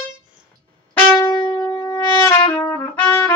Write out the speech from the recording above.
(no speech)